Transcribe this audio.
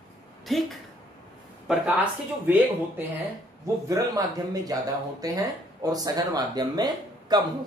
ठीक, प्रकाश के जो वेग होते हैं वो विरल माध्यम में ज्यादा होते हैं और सघन माध्यम में कम होते।